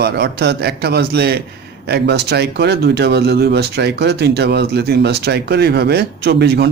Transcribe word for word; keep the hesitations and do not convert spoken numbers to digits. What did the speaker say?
অর্থাৎ একটা বাজলে একবার স্ট্রাইক করে, দুইটা বাজলে দুইবার স্ট্রাইক করে, তিনটা বাজলে তিনবার স্ট্রাইক করে, এইভাবে চব্বিশ ঘন্টা।